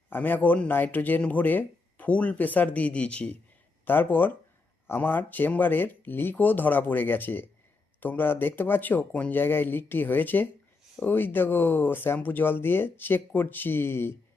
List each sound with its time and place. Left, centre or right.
0.1 s speech: left
3.8 s speech: left